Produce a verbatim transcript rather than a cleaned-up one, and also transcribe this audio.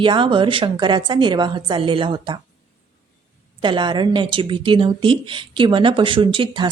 यावर शंकराचा निर्वाह चाललेला होता. त्याला अरण्याची भीती नव्हती की वनपशूंची धास्ती.